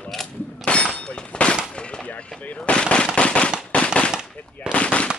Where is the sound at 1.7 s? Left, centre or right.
Left.